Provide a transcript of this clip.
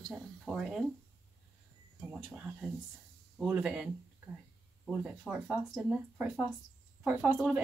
And pour it in and watch what happens. All of it in. Go. All of it. Pour it fast in there. Pour it fast. Pour it fast. All of it.